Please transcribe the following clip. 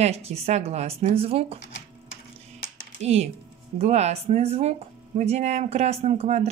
Мягкий согласный звук и гласный звук выделяем красным квадратом.